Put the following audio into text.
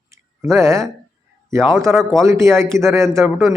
ಅಂದರೆ ಯಾವ ಥರ ಕ್ವಾಲಿಟಿ ಹಾಕಿದ್ದಾರೆ ಅಂತ ಹೇಳ್ಬಿಟ್ಟು.